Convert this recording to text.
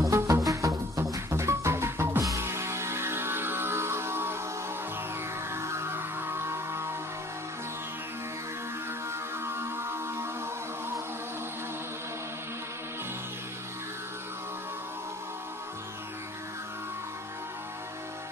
(no speech)